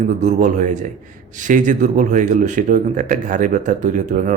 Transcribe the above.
কিন্তু দুর্বল হয়ে যায়। সেই যে দুর্বল হয়ে গেল সেটাও কিন্তু একটা ঘাড়ে ব্যথা তৈরি হতে পারে।